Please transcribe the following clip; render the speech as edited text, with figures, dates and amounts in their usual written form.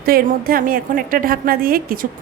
তো এর মধ্যে আমি এখন একটা ঢাকনা দিয়ে কিছু